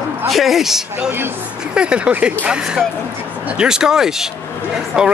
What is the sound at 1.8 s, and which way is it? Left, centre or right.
Speech, centre.